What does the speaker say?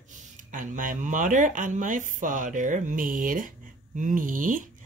And my mother and my father made me.